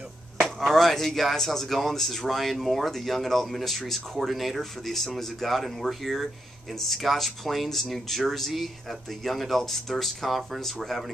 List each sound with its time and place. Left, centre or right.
0.4 s speech: centre